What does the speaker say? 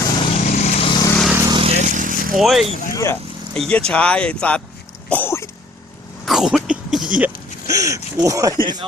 โอ้ยไอ้เหี้ยไอ้เหี้ยชายไอ้สัตว์โอ้ย โอ้ยไอ้เหี้ย โอ้ย